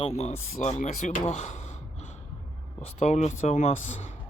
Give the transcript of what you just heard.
У нас гарне світло. Поставлю, це у нас.